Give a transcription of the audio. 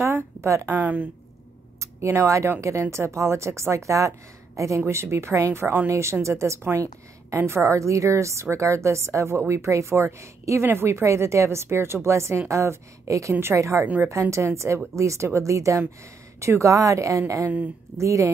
But, you know, I don't get into politics like that. I think we should be praying for all nations at this point and for our leaders, regardless of what we pray for. Even if we pray that they have a spiritual blessing of a contrite heart and repentance, at least it would lead them to God and leading.